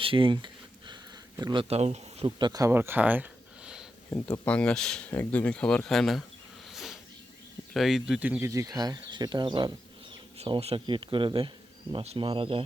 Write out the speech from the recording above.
শিং এগুলো তাও টুকটাক খাবার খায়, কিন্তু পাঙ্গাস একদমই খাবার খায় না। প্রায় 2-3 কেজি খায়, সেটা আবার সমস্যা ক্রিয়েট করে দেয়, মাছ মারা যায়।